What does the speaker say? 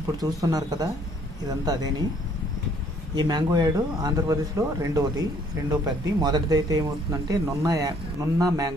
ఇప్పుడు చూస్తున్నారు కదా, ఇదంతా అదేని. ఈ మ్యాంగో యార్డు ఆంధ్రప్రదేశ్లో రెండో పెద్దది. మొదటిదైతే ఏమవుతుందంటే నున్న మ్యాంగో.